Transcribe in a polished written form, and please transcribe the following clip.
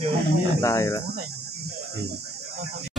ได้แล้ว